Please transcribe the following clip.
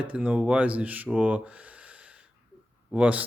Майте на увазі, що у вас.